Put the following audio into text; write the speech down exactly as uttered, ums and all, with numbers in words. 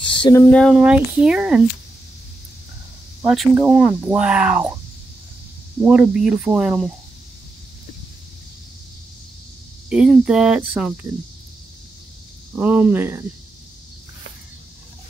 Sit him down right here and watch him go on. Wow. What a beautiful animal. Isn't that something? Oh man.